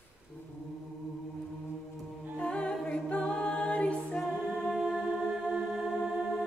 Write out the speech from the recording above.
Everybody says.